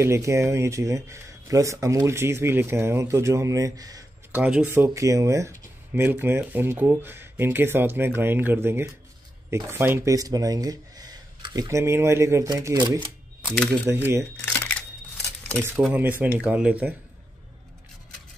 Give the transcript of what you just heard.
लेके आया हूँ ये चीज़ें, प्लस अमूल चीज़ भी लेके आया हूँ। तो जो हमने काजू सोक किए हुए हैं मिल्क में, उनको इनके साथ में ग्राइंड कर देंगे, एक फ़ाइन पेस्ट बनाएंगे। इतने मीन वाले करते हैं कि अभी ये जो दही है इसको हम इसमें निकाल लेते हैं।